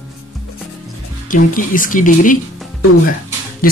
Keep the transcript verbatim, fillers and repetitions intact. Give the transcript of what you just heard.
क्योंकि इसकी degree to है।